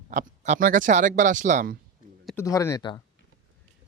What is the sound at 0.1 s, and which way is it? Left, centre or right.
Speech, right.